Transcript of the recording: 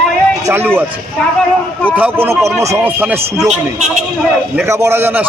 চালু আছে, কোথাও কোনো কর্মসংস্থানের সুযোগ নেই। লেখাপড়া জানা।